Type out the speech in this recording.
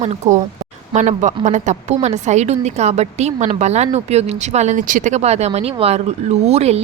అనుకో, మన తప్పు మన సైడ్ ఉంది కాబట్టి మన బలాన్ని ఉపయోగించి వాళ్ళని చితకబాదామని వాళ్ళు ఊరెళ్ళి.